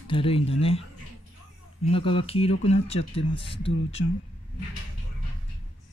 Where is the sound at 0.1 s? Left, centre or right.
Centre.